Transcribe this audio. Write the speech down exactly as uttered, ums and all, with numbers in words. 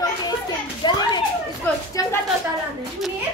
इसके गले में इसको चंगा तोता लाना है।